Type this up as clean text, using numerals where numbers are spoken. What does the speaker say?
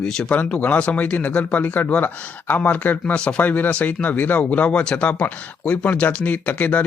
છે. પરંતુ ઘણા સમયથી નગરપાલિકા દ્વારા આ માર્કેટમાં સફાઈ વેરા સહિતના વેરા ઉઘરાવવા છતાં પણ કોઈ પણ જાતની તકેદારી.